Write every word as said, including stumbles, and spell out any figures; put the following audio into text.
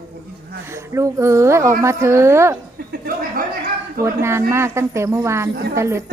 ลูกเอ๋ยออกมาเถอะ ปวดนานมากตั้งแต่เมื่อวานเป็นตะเลือ